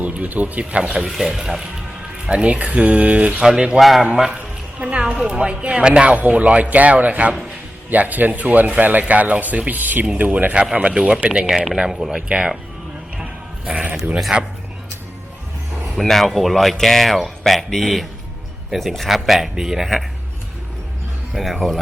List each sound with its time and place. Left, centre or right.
0.0 s speech: right
0.6 s speech: right; by 1.6 s centre
2.2 s speech: right
3.4 s speech: centre
3.8 s speech: centre
4.0 s speech: centre
4.4 s speech: right
11.4 s speech: centre
12.1 s speech: right
13.7 s bleat: right
14.2 s speech: centre
16.0 s speech: centre
21.3 s speech: centre